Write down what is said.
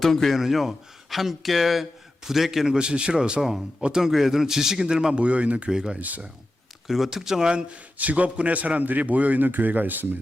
어떤 교회는요, 함께 부대끼는 것이 싫어서 어떤 교회들은 지식인들만 모여있는 교회가 있어요. 그리고 특정한 직업군의 사람들이 모여있는 교회가 있습니다.